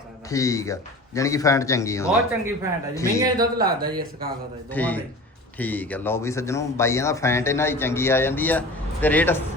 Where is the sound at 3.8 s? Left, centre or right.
Right.